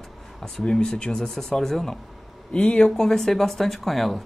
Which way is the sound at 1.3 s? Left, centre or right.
Centre.